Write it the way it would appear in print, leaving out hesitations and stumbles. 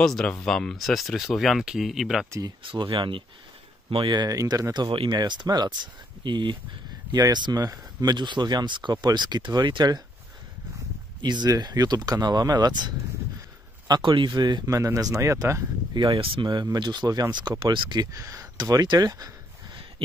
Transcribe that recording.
Поздрав вам, сестры Словянки и брати Словяни. Моє інтернетово імя єст Мелац і я єсм меджусловянско-польскій творитель из YouTube канала Мелац. А коли вы мене не знаєте, я єсм меджусловянско-польскій творитель.